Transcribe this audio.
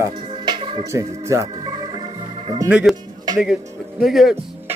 Topic. We'll change the topic. And niggas, niggas, niggas.